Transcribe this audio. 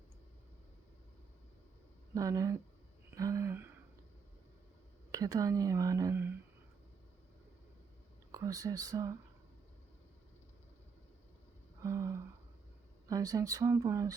나는 계단이 많은 곳에서 난생 처음 보는.